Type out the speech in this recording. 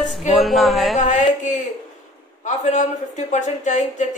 बोलना है कि half an hour में 50% चार्जिंग।